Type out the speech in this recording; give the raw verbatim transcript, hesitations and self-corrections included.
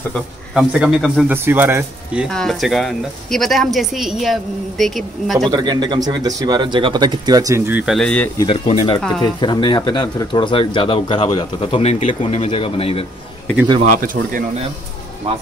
तो कम से कम ये कम से कम दसवीं बार है ये हाँ। बच्चे का अंडा। ये पता है हम जैसे ये देके मतलब कबूतर के अंडे कम से कम दसवीं बार है। जगह पता है कितनी बार चेंज हुई। पहले ये इधर कोने में रखते थे, हाँ। फिर हमने यहाँ पे ना फिर थोड़ा सा ज्यादा खराब हो जाता था तो हमने इनके लिए कोने में जगह बनाई इधर, लेकिन फिर वहां पे छोड़ के इन्होंने अब वहां।